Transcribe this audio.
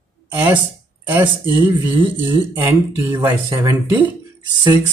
S-E-V-E-N-T-Y, 76.